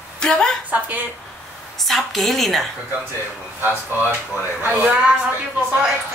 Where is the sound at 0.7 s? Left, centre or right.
Right.